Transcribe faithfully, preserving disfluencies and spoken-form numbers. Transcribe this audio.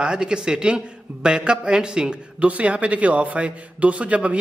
है देखिए setting backup and sink, दोस्तों यहाँ पे देखिए ऑफ है। दोस्तों जब अभी।